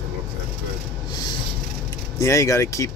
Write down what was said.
Look that good. Yeah, you got to keep